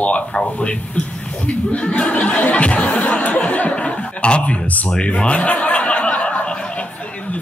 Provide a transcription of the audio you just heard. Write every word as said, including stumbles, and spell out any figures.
Lot, probably. Obviously, what?